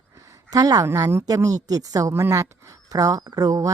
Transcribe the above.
ท่านเหล่านั้นจะมีจิตโสมนัส เพราะรู้ว่า